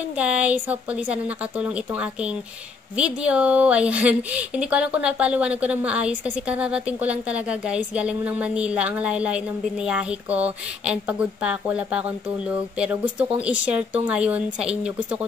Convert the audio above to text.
Guys, hopefully sana nakatulong itong aking video. Ayan, hindi ko alam kung napaliwanag ko ng maayos kasi kararating ko lang talaga guys. Galing mo ng Manila, ang layo-layo ng biniyahe ko and pagod pa ako, wala pa akong tulog. Pero gusto kong i-share to ngayon sa inyo. Gusto ko